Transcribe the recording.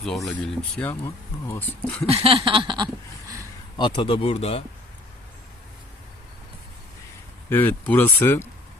Zorla gülümsüyor ama olsun. Ata da burada. Evet, burası.